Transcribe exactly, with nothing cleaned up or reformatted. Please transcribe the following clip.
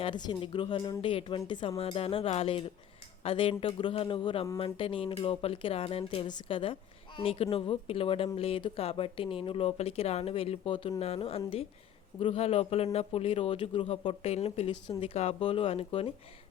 అరిచింది. గృహ నుండి ఎటువంటి సమాధానం రాలేదు. అదేంటో గృహ, నువ్వు రమ్మంటే నేను లోపలికి రానని తెలుసు కదా నీకు. నువ్వు పిలవడం లేదు కాబట్టి నేను లోపలికి రాను, వెళ్ళిపోతున్నాను అంది గృహ. లోపలున్న పులి రోజు గృహ పొట్టేలును పిలుస్తుంది కాబోలు అనుకొని.